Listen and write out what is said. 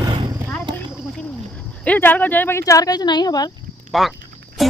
ଏ ଚାର୍ କା ଯାଏ, ବାକି ଚାର୍ କା ନାଇଁ ହେବାର୍।